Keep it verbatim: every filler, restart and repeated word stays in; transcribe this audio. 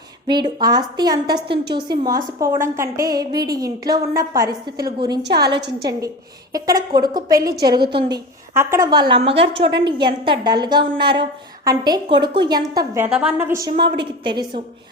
వీడు ఆస్తి అంతస్తును చూసి మోసపోవడం కంటే వీడి ఇంట్లో ఉన్న పరిస్థితుల గురించి ఆలోచించండి. ఇక్కడ కొడుకు పెళ్లి జరుగుతుంది, అక్కడ వాళ్ళ అమ్మగారు చూడండి ఎంత డల్గా ఉన్నారో. అంటే కొడుకు ఎంత వెధవన్న విషయం ఆవిడికి తెలుసు.